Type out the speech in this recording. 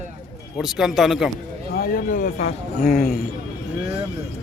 పొడుచుకంత అనుకం. ఏం లేదు సార్.